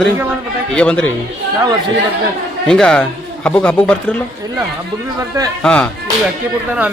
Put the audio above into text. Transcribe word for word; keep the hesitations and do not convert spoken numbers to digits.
ಹೀಗೆ ಬಂದ್ರಿ? ನಾವು ವರ್ಷಕ್ಕೆ ಬರ್ತೇವೆ. ಹಿಂಗ ಹಬ್ಬಕ್ಕೆ ಹಬ್ಬಕ್ಕೆ ಬರ್ತಿರಲ್ಲ? ಇಲ್ಲ, ಹಬ್ಬಕ್ಕೆ ಭೀ ಬರ್ತೇವೆ. ಹಾಂ. ಈಗ ಅಕ್ಕಿ ಕೊಡ್ತಾನ.